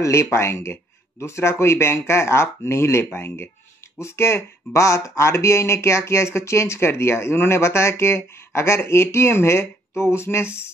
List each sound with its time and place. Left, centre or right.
0.0 s speech: left